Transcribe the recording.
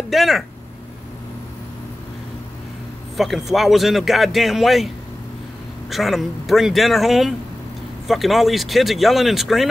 Dinner. Fucking flowers in the goddamn way. Trying to bring dinner home. Fucking all these kids are yelling and screaming.